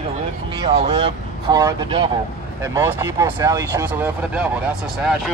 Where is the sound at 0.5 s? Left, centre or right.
Centre.